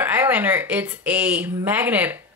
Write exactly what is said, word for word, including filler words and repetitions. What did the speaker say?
Eyeliner, it's a magnet.